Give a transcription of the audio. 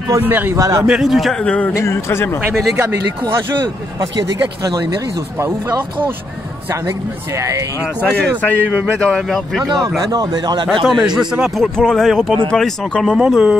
Pour une mairie, voilà. La mairie du 13e là. Ouais, mais les gars, mais il est courageux. Parce qu'il y a des gars qui travaillent dans les mairies, ils osent pas ouvrir leur tronche. C'est un mec, il est courageux. Ça y est, il me met dans la merde. Non, mais dans la merde. Attends, mais je veux savoir, pour l'aéroport de Paris, c'est encore le moment de.